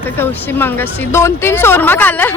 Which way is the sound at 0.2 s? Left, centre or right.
Centre.